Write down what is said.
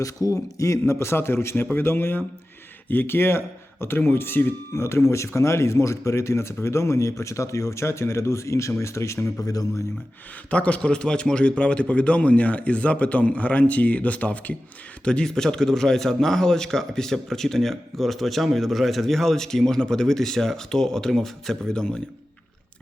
Зв'язку і написати ручне повідомлення, яке отримують всі отримувачі в каналі і зможуть перейти на це повідомлення і прочитати його в чаті наряду з іншими історичними повідомленнями. Також користувач може відправити повідомлення із запитом гарантії доставки. Тоді спочатку відображається одна галочка, а після прочитання користувачами відображаються дві галочки, і можна подивитися, хто отримав це повідомлення.